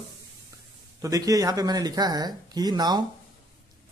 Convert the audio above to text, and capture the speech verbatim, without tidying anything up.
तो देखिए यहाँ पे मैंने लिखा है कि नाउ।